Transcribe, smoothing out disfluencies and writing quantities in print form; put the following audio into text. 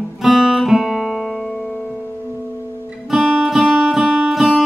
(no speech)